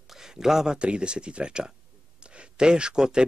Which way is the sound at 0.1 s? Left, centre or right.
Centre.